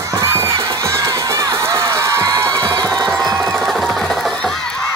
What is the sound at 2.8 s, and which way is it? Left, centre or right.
Music, centre.